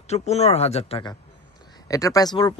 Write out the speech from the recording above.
15,000 টাকা। এটার প্রাইস পড়বে।